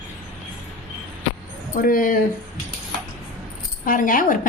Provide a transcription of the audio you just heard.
ஒரு பாருங்க, ஒரு